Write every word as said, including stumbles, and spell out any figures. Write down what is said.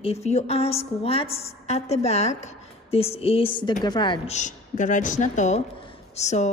If you ask what's at the back, this is the garage. Garage na to. So,